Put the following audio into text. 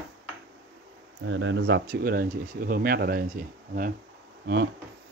Đây nó dập chữ ở đây anh chị, chữ Hermes ở đây anh chị. Đấy. Đó.